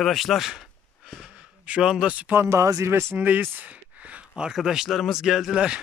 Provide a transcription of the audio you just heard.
Arkadaşlar, şu anda Süphan Dağı zirvesindeyiz. Arkadaşlarımız geldiler.